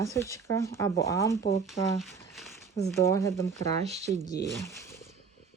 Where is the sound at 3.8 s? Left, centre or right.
Centre.